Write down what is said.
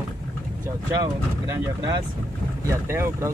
Tchau, tchau, um grande abraço e até o próximo.